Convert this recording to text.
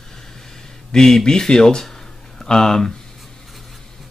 The B field.